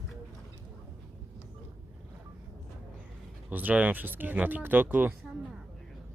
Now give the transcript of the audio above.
Pozdrawiam wszystkich na TikToku.